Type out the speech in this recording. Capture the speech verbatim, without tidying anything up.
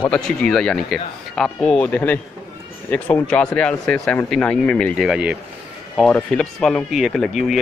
बहुत अच्छी चीज़ है, यानी कि आपको देख लें एक सौ उनचास रियाल से सेवेंटी नाइन में मिल जाएगा ये। और फ़िलिप्स वालों की एक लगी हुई है।